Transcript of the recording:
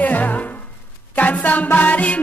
Got somebody.